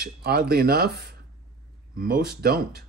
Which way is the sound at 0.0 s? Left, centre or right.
Right.